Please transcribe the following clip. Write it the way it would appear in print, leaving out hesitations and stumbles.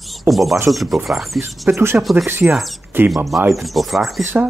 Ο μπαμπάς ο τρυποφράχτης πετούσε από δεξιά και η μαμά η τρυποφράχτισσα